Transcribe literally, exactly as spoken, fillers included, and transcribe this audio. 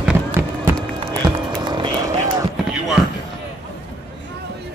You earned it.